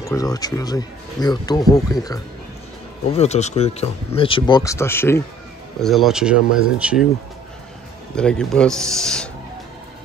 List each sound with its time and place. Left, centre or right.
0.0 s speech: centre
3.1 s speech: left; by 7.1 s centre
8.2 s speech: centre